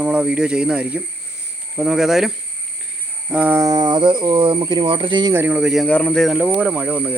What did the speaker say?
നമ്മൾ ആ വീഡിയോ ചെയ്യുന്നതായിരിക്കും. അപ്പോൾ നമുക്ക് ഏതായാലും അത് നമുക്കിനി വാട്ടർ ചേഞ്ചും കാര്യങ്ങളൊക്കെ ചെയ്യാം. കാരണം എന്താ, നല്ലപോലെ മഴ വന്നു.